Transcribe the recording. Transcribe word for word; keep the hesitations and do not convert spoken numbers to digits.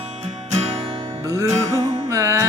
Blue.